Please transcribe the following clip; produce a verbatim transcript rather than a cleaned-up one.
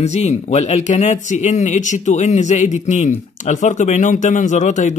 بنزين، والألكانات سي إن إتش اتنين إن زائد اتنين، الفرق بينهم ثمان ذرات.